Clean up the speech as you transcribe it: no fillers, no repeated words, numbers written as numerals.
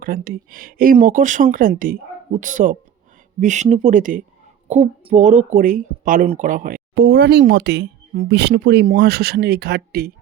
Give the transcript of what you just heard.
এই মকর সংক্রান্তি উৎসব বিষ্ণুপুরেতে খুব বড় করেই পালন করা হয়। পৌরাণিক মতে বিষ্ণুপুর এই মহাশ্মশানের এই ঘাটটি।